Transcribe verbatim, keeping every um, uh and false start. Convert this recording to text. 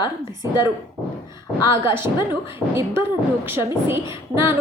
ಪ್ರಾರಂಭಿಸಿದರು. ಆಗ ಶಿವನು ಇಬ್ಬರನ್ನು ಕ್ಷಮಿಸಿ ನಾನು.